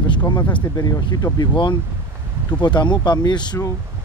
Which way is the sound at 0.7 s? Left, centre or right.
Left.